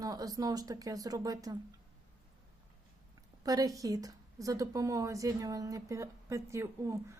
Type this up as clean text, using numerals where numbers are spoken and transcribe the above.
Знову ж таки зробити перехід за допомогою з'єднувальної петлі у